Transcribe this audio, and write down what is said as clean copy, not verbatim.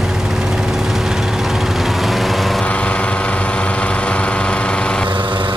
(no speech)